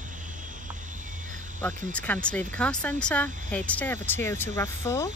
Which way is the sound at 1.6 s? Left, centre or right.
Centre.